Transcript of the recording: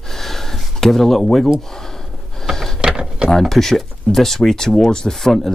Give it a little wiggle and push it this way towards the front of